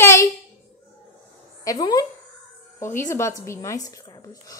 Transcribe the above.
Everyone? Well, he's about to be my subscribers.